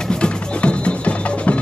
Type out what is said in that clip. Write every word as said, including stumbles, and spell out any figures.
(no speech)